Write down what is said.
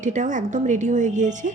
পিঠেটাও একদম রেডি হয়ে গিয়েছে।